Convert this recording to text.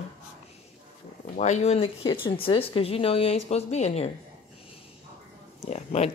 Why you in the kitchen, sis? Because you know you ain't supposed to be in here. Yeah, my